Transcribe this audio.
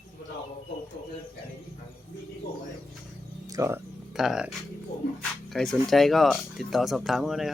ก็ถ้า ใครสนใจก็ติดต่อสอบถามกันนะครับ